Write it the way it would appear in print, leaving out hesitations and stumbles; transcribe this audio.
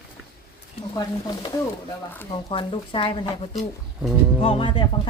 ของคนคนตู้แล้วว่ะ ของคอนลูกชายเพิ่นให้ประตู อืม ห้องมาแต่ฟัง